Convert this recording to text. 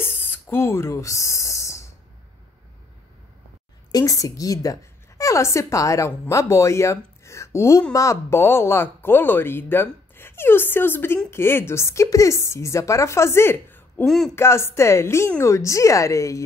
Escuros. Em seguida, ela separa uma boia, uma bola colorida e os seus brinquedos que precisa para fazer um castelinho de areia.